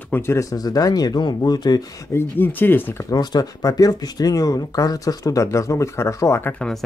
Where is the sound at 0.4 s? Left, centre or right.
Left.